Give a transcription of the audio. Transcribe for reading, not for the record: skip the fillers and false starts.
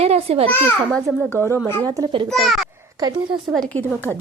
కన్యారాశి వారికి సమాజంలో గౌరవ మర్యాదలు పెరుగుతాయి. కన్యారాశి వారికి ఇది ఒక